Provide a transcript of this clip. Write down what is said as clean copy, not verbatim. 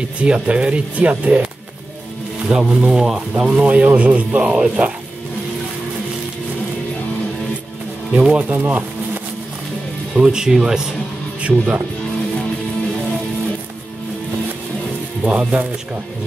Раритеты, раритеты. Давно, давно я уже ждал это. И вот оно случилось. Чудо. Благодарочка.